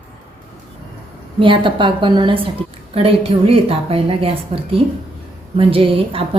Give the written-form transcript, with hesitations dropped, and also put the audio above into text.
मी आता पाक बनवण्यासाठी कढई ठेवली आहे तापायला गॅसवरती, म्हणजे आपण.